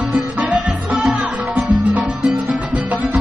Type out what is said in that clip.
De Venezuela.